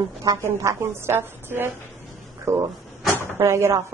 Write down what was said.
Packing stuff today? Cool. When I get off.